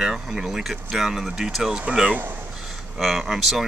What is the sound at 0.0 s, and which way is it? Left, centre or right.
Speech, centre.